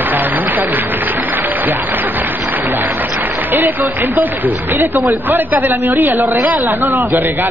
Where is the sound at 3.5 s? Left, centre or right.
Right.